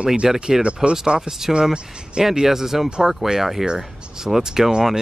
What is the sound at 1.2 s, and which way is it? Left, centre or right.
Speech, centre.